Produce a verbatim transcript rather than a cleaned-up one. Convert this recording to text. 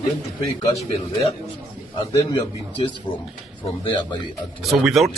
Went to pay cash bail there, and then we have been chased from, from there by anti So without.